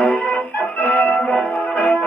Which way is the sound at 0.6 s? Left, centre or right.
Left.